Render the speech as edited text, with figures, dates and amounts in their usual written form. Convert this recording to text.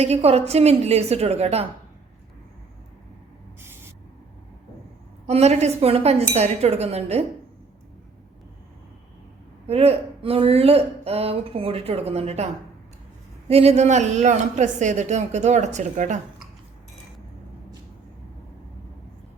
ഇതിലേക്ക് കുറച്ച് mint leaves ഇട്ട് കൊടുക്കാം കേട്ടോ. 1.5 ടീസ്പൂണ് പഞ്ചസാര ഇട്ട് കൊടുക്കുന്നുണ്ട്. ഒരു നുള്ള് ഉപ്പും കൂടി ഇട്ട് കൊടുക്കുന്നുണ്ട് കേട്ടോ. ഇതിനിത് നല്ലോണം പ്രസ് ചെയ്തിട്ട് നമുക്കിത് ഉടച്ചെടുക്കാം കേട്ടോ.